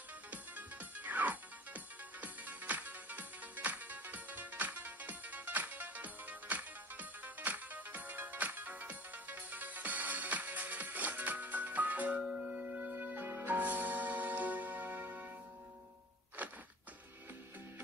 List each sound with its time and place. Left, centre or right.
0.3 s music: right
12.2 s music: centre
16.4 s a sound: right